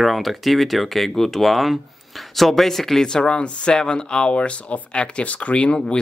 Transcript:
Ground activity, okay, good one. So basically it's around 7 hours of active screen.